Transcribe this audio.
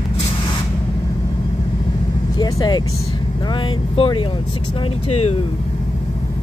CSX 940 on 692.